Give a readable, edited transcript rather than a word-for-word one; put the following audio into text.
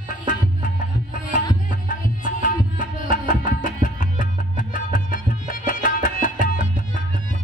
अंग्रेजी मा बोला।